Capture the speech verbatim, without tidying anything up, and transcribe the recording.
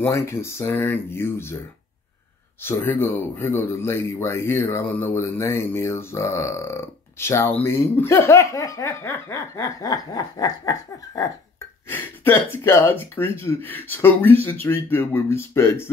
One concerned user. So here go, here go the lady right here. I don't know what her name is. Uh, Chow Ming. That's God's creature. So we should treat them with respect.